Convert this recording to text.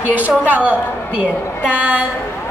也收到了点单。